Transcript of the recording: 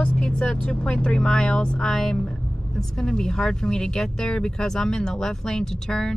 Pizza, 2.3 miles. It's gonna be hard for me to get there because I'm in the left lane to turn.